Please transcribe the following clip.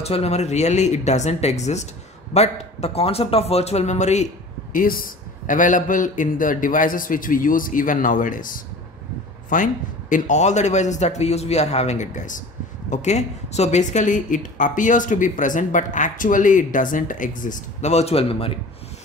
Virtual memory really it doesn't exist, but the concept of virtual memory is available in the devices which we use even nowadays. Fine, in all the devices that we use, we are having it, guys. Okay, so basically it appears to be present, but actually it doesn't exist, the virtual memory.